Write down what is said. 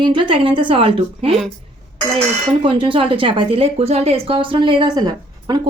దీంట్లో తగినంత సాల్ట్ ఇలా వేసుకొని కొంచెం సాల్ట్, చపాతీలో ఎక్కువ సాల్ట్ వేసుకో అవసరం లేదు అసలు. మనం.